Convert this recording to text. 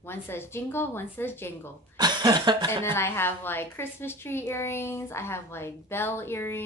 One says jingle, one says jangle. And then I have like Christmas tree earrings. I have like bell earrings.